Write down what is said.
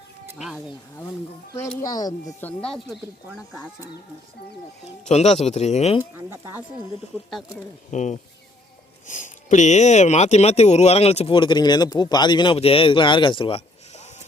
அது அவனுங்க பெரிய இந்த சொந்த ஆஸ்பத்திரிக்கு போனால் காசு அந்த காசு. சொந்த ஆஸ்பத்திரி. அந்த காசு இங்கிட்டு கொடுத்தா கூட. ம். இப்படி மாற்றி மாற்றி ஒரு வாரம் கழிச்சு பூ எடுக்கிறீங்களே, அந்த பூ பாதி வீணாக போச்சே, இதுக்கெல்லாம் யார் காசு தருவா?